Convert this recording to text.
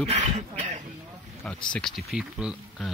About 60 people.